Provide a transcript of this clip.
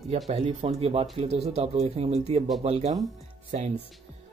या पहली फॉन्ट की बात करें दोस्तों तो आप लोग देखने को मिलती है bubble gum science.